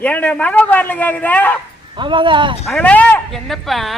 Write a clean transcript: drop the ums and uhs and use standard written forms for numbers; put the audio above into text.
என்னுடைய மக குரல் கேக்குதே. ஆமாங்க. மகளே. என்னப்பா?